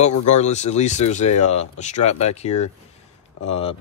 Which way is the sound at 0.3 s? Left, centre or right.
Centre.